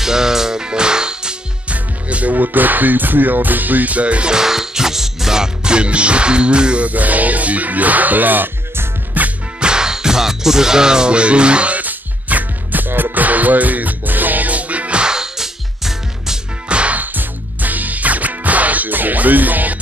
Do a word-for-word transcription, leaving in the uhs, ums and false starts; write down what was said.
Down, man. And then with that D P on this B-Day, man. Just knocking. Should be real, dog. In your block. Cock Put it down, dude. All them in the ways, man. Shit be me.